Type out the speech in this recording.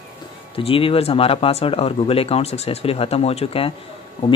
तो जी व्यूअर्स, हमारा पासवर्ड और Google account successfully ख़त्म हो चुका है।